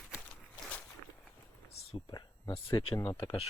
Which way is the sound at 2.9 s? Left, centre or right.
Left.